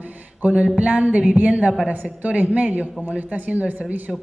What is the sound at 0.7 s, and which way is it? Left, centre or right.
Speech, right.